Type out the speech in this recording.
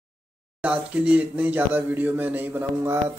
आज के लिए इतने ही ज़्यादा वीडियो मैं नहीं बनाऊंगा।